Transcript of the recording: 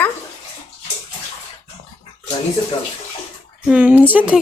নিচে। নিচে থেকে।